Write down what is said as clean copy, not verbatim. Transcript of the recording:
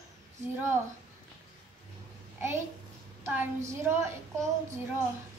0. 8 times 0 equals 0.